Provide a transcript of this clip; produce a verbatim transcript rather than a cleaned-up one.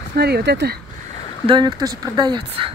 Смотри, вот это домик тоже продается.